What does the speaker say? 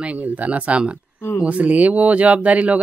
नहीं मिलता ना सामान, इसलिए वो जवाबदारी लोग।